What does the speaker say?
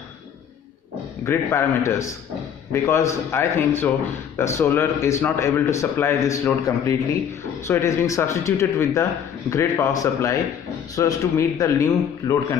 grid parameters, because I think so the solar is not able to supply this load completely, so it is being substituted with the grid power supply so as to meet the new load condition.